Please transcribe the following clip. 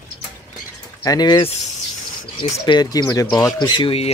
Anyways, इस pair की मुझे बहुत खुशी हुई।